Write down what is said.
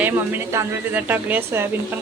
मम्मीने तांदूळ भिजत टाकले, सोयाबीन पण.